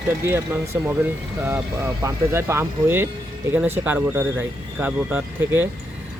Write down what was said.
দিয়ে আপনার হচ্ছে মোবিল পাম্পে যায়, পাম্প হয়ে এখানে এসে কার্বোটারে যায়, কার্বোটার থেকে।